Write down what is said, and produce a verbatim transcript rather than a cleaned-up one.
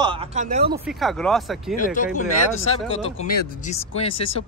Ó, a canela não fica grossa aqui, né? Eu tô com medo, sabe o que eu tô com medo? De conhecer seu